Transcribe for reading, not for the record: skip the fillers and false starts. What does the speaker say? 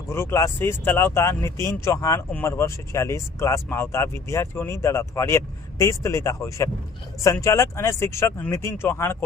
ગુરુ ક્લાસીસ ચલાવતા નીતિન ચૌહાણ, ઉંમર વર્ષ 46, ક્લાસમાં આવતા વિદ્યાર્થીઓની દર અઠવાડિયે ટેસ્ટ લેતા હોય છે. સંચાલક અને શિક્ષક નીતિન ચૌહાણ.